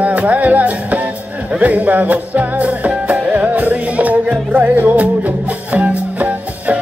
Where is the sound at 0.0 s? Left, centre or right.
Right.